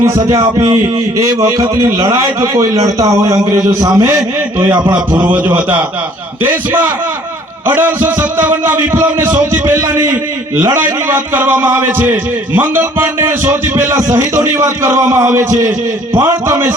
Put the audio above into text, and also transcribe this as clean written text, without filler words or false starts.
સજા આપી. એ વખતની લડાઈ જો કોઈ લડતા હોય અંગ્રેજો સામે તો એ આપણા પૂર્વજો હતા. દેશમાં 1857ના વિપ્લવને સૌથી પહેલાની લડાઈની વાત કરવામાં આવે છે. મંગલ પાંડે સૌથી પહેલા શહીદોની વાત કરવામાં આવે છે. પણ તમે